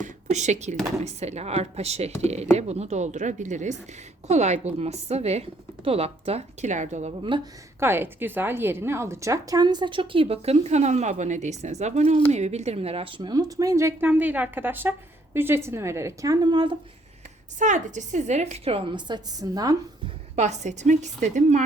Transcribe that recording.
Bu şekilde mesela arpa şehriye ile bunu doldurabiliriz. Kolay bulması ve dolapta, kiler dolabımda gayet güzel yerini alacak. Kendinize çok iyi bakın. Kanalıma abone değilseniz abone olmayı ve bildirimleri açmayı unutmayın. Reklam değil arkadaşlar. Ücretini vererek kendim aldım. Sadece sizlere fikir olması açısından bahsetmek istedim.